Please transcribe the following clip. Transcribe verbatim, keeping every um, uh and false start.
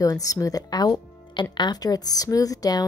Go and smooth it out, and after it's smoothed down,